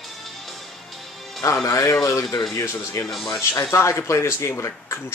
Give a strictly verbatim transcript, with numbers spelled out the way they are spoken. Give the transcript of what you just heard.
I don't know, I didn't really look at the reviews for this game that much. I thought I could play this game with a controller.